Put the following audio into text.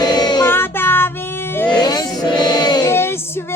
മാതാവേ, യേശുവേ.